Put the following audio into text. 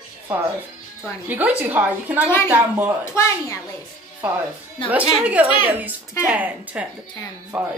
5. 20. You're going too high. You cannot get that much. 20 at least. 5. Let's No, 10, try to get like at least 10. 10. 10. 10. 5.